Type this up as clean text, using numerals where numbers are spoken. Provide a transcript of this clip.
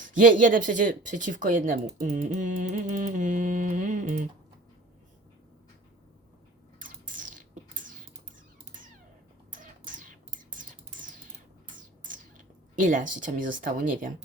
Jeden przeciwko jednemu. Ile życia mi zostało? Nie wiem.